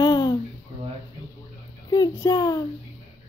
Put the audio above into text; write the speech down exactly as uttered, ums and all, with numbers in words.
Good job.